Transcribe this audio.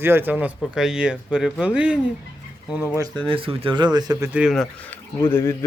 Яйця у нас поки є перепелині. Воно, бачите, несуться. Вже Леся Петрівна буде відбирати.